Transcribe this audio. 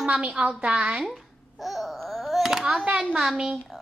Mommy, all done? Say all done, Mommy.